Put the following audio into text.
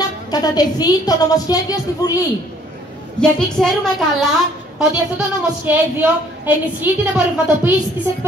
Κατατεθεί το νομοσχέδιο στη Βουλή. Γιατί ξέρουμε καλά ότι αυτό το νομοσχέδιο ενισχύει την εμπορευματοποίηση της εκπαίδευσης.